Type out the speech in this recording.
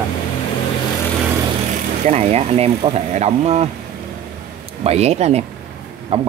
Cái này á, anh em có thể đóng 7S đó anh em, đóng.